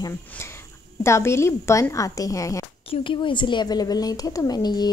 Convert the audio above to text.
हैं। दाबेली बन आते हैं, क्योंकि वो इजीली अवेलेबल नहीं थे तो मैंने ये